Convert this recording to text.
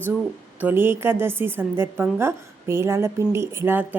తొలి ఏకాదశి సందర్భంగా పేలాల పిండి ఎలా